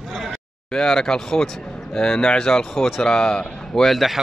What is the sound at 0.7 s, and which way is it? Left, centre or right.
Speech, centre.